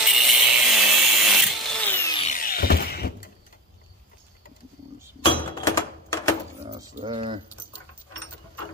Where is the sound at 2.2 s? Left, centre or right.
Left.